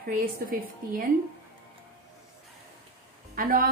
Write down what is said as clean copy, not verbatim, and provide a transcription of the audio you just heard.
Raised to 15. Ano ang